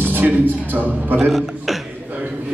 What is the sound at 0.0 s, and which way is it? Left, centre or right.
Music, right.